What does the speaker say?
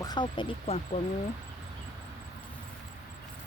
เข้าไปดีกว่า กั๋วงู